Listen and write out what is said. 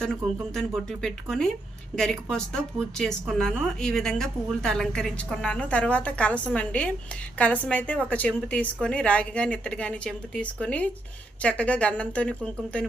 కుంకుమతో బొట్లు పెట్టుకొని గరికపూసతో పూజ చేసుకున్నాను. ఈ విధంగా పువ్వులతో అలంకరించుకున్నాను. తర్వాత కలసం అండి. కలసం అయితే ఒక చెంబు తీసుకొని రాగి కానీ ఇత్తడి కానీ చెంబు తీసుకొని చక్కగా గంధంతో కుంకుమతో.